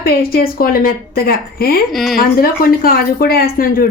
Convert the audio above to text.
Paste చేసుకోవాలి మెత్తగా. అందులో కొన్ని కాజు కూడా వేస్తున్నాను చూడు.